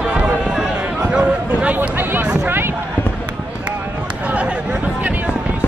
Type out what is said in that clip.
Are you straight?